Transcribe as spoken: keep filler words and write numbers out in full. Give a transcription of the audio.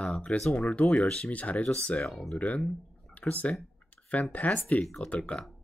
아, 그래서 오늘도 열심히 잘해줬어요. 오늘은 글쎄, fantastic 어떨까?